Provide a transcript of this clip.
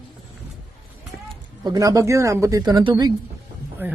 Pag nabagyo, naambot dito ng tubig. Ay,